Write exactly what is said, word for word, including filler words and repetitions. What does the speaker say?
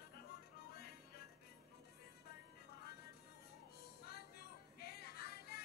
أقول في وشك.